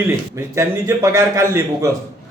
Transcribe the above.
दिले, म्हणजे त्यांनी जे पगार काढले बोगस.